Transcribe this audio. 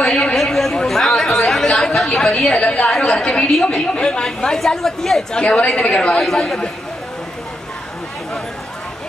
हाँ, तो लाल पल्ली पड़ी है, लल्ला आयो घर के वीडियो में। चालू करती है। कैमरा इतनी करवा।